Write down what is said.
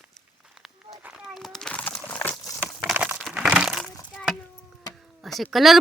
असे कलर.